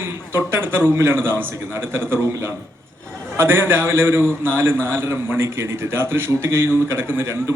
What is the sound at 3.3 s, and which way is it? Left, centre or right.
A man's voice, right.